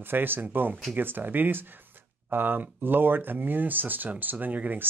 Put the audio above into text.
The face, and boom, he gets diabetes. Lowered immune system, so then you're getting